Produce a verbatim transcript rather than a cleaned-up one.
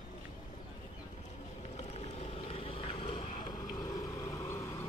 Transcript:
(no speech)